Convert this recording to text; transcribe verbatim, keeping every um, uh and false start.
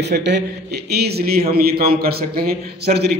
Effect है, easily हम ये काम कर सकते हैं सर्जरी।